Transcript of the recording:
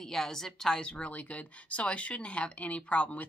Yeah, zip tie is really good. So I shouldn't have any problem with